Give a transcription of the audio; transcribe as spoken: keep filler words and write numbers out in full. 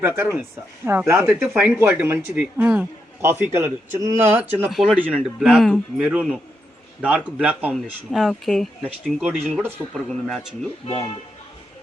ప్రకారం ఇస్తా. క్లాత్ అయితే ఫైన్ క్వాలిటీ మంచిది. కాఫీ కలర్, చిన్న చిన్న పూల డిజైన్ అండి. Black, maroon, dark black combination. Okay. Next ఇంకో డిజైన్ కూడా సూపర్ గా ఉంది, మ్యాచింగ్ బాగుంది.